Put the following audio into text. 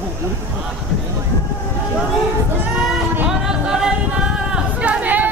離されるな。